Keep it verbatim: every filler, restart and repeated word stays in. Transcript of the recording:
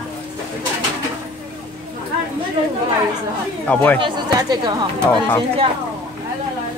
不好意思哈。哦，不会。这是加这个哈。哦，好。先加。